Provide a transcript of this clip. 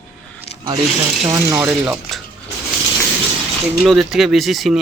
আর এইটা হচ্ছে আমার নরের লফট। এগুলো ওদের থেকে বেশি সিনিয়র।